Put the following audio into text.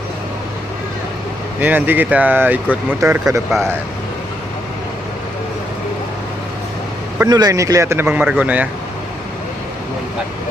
Ini nanti kita ikut muter ke depan. Penuh lah ini kelihatan Bang Margono ya.